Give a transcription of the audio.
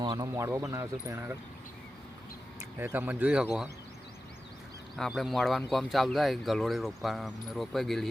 આનો મોડવો બનાવ્યો છે તેના આગળ, એ તમે જોઈ શકો. હા, આપણે મોડવાનું કામ ચાલુ થાય, ગલોડી રોપાઈ ગયેલી.